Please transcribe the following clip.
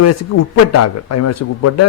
வயசுக்கு உட்பட்ட ஆட்கள், 15 வயசுக்கு உட்பட்ட.